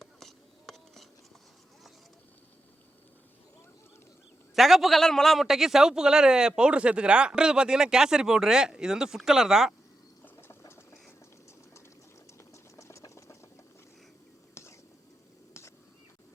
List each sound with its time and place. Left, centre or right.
0.0 s whispering: centre
4.5 s a man's voice: centre
10.6 s engine: left
12.7 s engine: left
14.5 s whispering: left